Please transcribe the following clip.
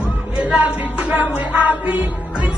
E lavi fè mwen abi.